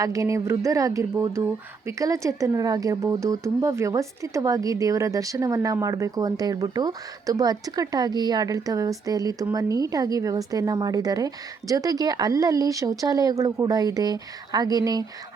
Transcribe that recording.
ಹಾಗೆಯೇ ವೃದ್ಧರಾಗಿರ್ಬೋದು, ವಿಕಲಚೇತನರಾಗಿರ್ಬೋದು, ತುಂಬ ವ್ಯವಸ್ಥಿತವಾಗಿ ದೇವರ ದರ್ಶನವನ್ನು ಮಾಡಬೇಕು ಅಂತ ಹೇಳ್ಬಿಟ್ಟು ತುಂಬ ಅಚ್ಚುಕಟ್ಟಾಗಿ ಆಡಳಿತ ವ್ಯವಸ್ಥೆಯಲ್ಲಿ ತುಂಬ ನೀಟಾಗಿ ವ್ಯವಸ್ಥೆಯನ್ನು ಮಾಡಿದ್ದಾರೆ. ಜೊತೆಗೆ ಅಲ್ಲಲ್ಲಿ ಶೌಚಾಲಯಗಳು ಕೂಡ ಇದೆ. ಹಾಗೆಯೇ.